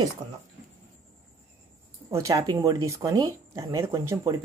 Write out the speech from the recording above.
చేసుకుందాం. ఓ chopping board తీసుకొని దాని మీద కొంచెం పొడి.